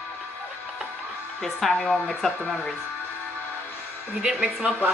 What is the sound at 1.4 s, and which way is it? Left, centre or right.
Speech, centre.